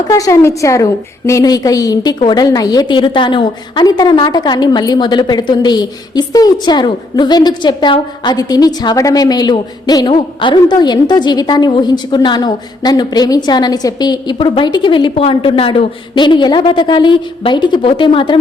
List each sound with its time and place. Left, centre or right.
0.1 s a woman's voice: centre